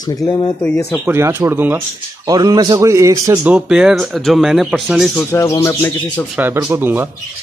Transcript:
निकले मैं तो ये सब कुछ यहाँ छोड़ दूंगा और उनमें से कोई एक से दो पेयर जो मैंने पर्सनली सोचा है वो मैं अपने किसी सब्सक्राइबर को दूंगा।